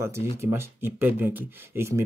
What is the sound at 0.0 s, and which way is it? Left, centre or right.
Speech, centre.